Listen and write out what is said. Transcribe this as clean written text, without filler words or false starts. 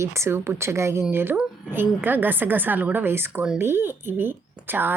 Seeds, పుచ్చకాయ గింజలు, ఇంకా గసగసాలు కూడా వేసుకోండి. ఇవి చాలా.